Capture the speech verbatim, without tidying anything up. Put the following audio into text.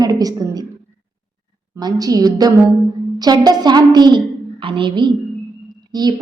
నడిపిస్తుంది. మంచి యుద్ధము, చెడ్డ శాంతి అనేవి ఈ.